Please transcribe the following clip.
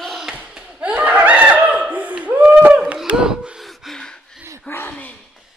Ramen.